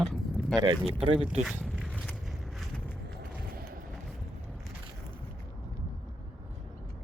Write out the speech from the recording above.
Передній привід тут.